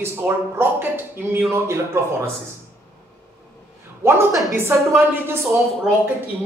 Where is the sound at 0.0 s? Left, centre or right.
Right.